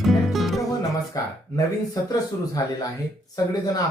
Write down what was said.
विद्यार्थी मित्र हो, नमस्कार. नवीन सत्र सुरू झालेलं आहे. सगळेजण.